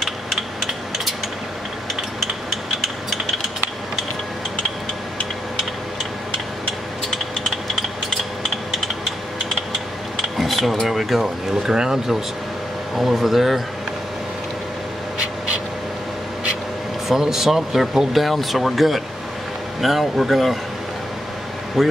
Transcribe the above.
So there we go. And you look around, those all over there. In the front of the sump, they're pulled down, so we're good. Now we're gonna wheel.